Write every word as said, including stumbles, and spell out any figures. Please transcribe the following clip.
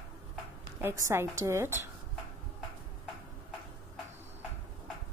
Excited.